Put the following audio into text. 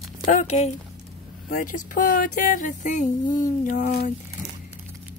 Okay, let's just put everything on.